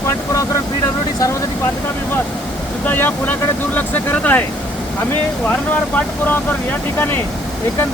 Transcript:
पाठपुरावा करून PWD सार्वजनिक बांधकाम विभाग सुद्धा या पुलाकडे दुर्लक्ष करत आहे. आम्ही वारंवार पाठपुरावा करून या ठिकाणी एकंदरीत.